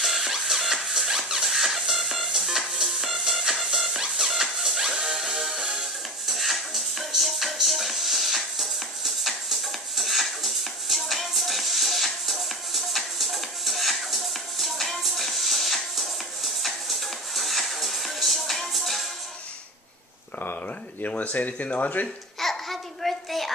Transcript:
All right. You don't want to say anything to Audrey? Happy birthday,